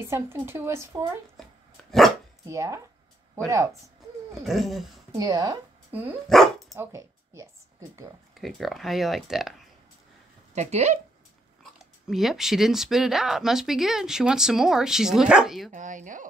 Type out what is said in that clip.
Something to us for it? Yeah? What else? Yeah? Hmm? Okay. Yes. Good girl. Good girl. How you like that? That good? Yep, she didn't spit it out. Must be good. She wants some more. She's looking at you. I know.